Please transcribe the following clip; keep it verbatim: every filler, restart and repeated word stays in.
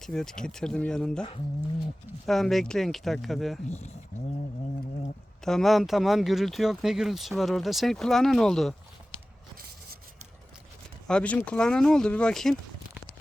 Antibiyotik getirdim yanında. Tamam, bekleyin iki dakika bir. Tamam tamam, gürültü yok. Ne gürültüsü var orada? Senin kulağına ne oldu? Abicim, kulağına ne oldu? Bir bakayım.